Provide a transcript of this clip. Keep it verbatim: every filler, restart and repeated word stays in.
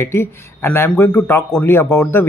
I T, and I am going to talk only about the